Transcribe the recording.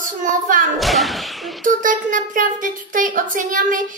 Podsumowanko. To tak naprawdę tutaj oceniamy.